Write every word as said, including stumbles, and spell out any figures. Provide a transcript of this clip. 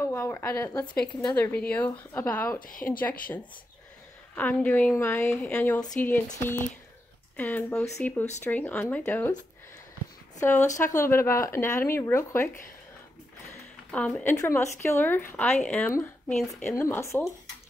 While we're at it, let's make another video about injections. I'm doing my annual C D N T and B O C boostering on my does. So let's talk a little bit about anatomy real quick. Um, intramuscular, I M, means in the muscle.